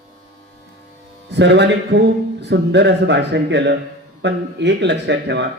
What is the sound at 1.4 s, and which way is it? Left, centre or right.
A man's voice, right.